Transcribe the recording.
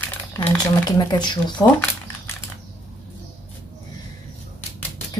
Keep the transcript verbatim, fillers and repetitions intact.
هانتوما كما كتشوفوا.